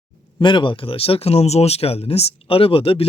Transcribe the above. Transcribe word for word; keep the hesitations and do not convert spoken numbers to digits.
Merhaba arkadaşlar, kanalımıza hoş geldiniz. Arabada